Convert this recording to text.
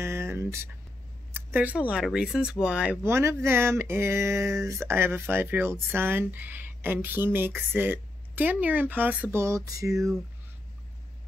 And there's a lot of reasons why. One of them is I have a 5-year-old son, and he makes it damn near impossible to